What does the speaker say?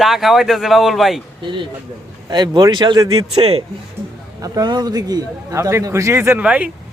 চা খাওয়াইতেছে বাবুল ভাই, এই বরিশাল যে দিচ্ছে। আপনার অনুভূতি কি? আপনি খুশি হয়েছেন ভাই?